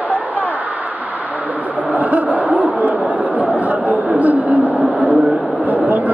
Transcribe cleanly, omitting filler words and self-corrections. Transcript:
오늘.